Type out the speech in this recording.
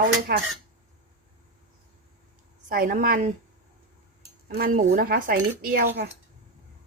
เลยค่ะ ใส่น้ำมันหมูนะคะ ใส่นิดเดียวค่ะ